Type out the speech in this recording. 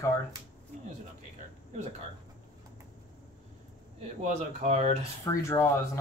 Card. It was an okay card. It was a card. It was a card. It's free draws, and